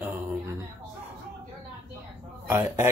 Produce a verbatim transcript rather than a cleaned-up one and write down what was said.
Um, I